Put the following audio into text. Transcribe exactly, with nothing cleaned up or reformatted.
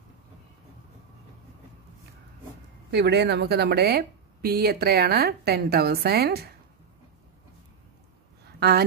അപ്പോൾ ഇവിടെ നമുക്ക് നമ്മുടെ പി എത്രയാണ്? Ten thousand.